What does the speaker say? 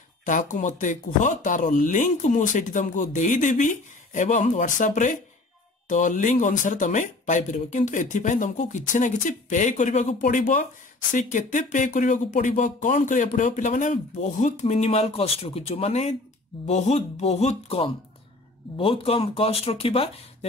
ତାହାକୁ ମତେ କୁହ। ତାର ଲିଙ୍କ ମୁଁ ସେଇଠି ତମକୁ ଦେଇଦେବି ଏବଂ ହ୍ୱାଟ୍ସଆପରେ ତ ଲିଙ୍କ ଅନୁସାରେ ତମେ ପାଇପାରିବ। କିନ୍ତୁ ଏଥିପାଇଁ ତମକୁ କିଛି ନା କିଛି ପେ କରିବାକୁ ପଡିବ। ସେ କେତେ ପେ କରିବାକୁ ପଡିବ, କଣ କରିବାକୁ ପଡିବ? ପିଲାମାନେ, ଆମେ ବହୁତ ମିନିମାଲ କଷ୍ଟ ରଖୁଛୁ, ମାନେ ବହୁତ ବହୁତ କମ, ବହୁତ କମ କଷ୍ଟ ରଖିବା।